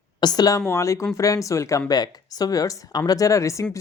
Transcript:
আসসালামু আলাইকুম friends, welcome back. So viewers, আমরা যারা রেসিং।